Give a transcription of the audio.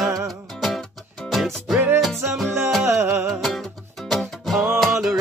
And spread some love all around.